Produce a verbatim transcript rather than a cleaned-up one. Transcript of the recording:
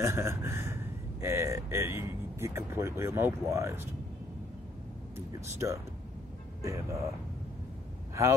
and, and you get completely immobilized. You get stuck. And uh, how